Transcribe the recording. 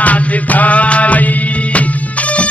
दिखाई।